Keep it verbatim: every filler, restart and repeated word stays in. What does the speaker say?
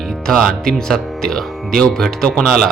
इथं अंतिम सत्य, देव भेटतो कोणाला?